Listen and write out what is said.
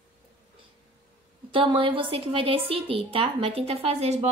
O tamanho você que vai decidir, tá? Mas tenta fazer as